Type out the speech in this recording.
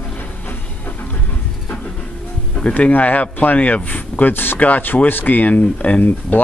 Good thing I have plenty of good Scotch whiskey and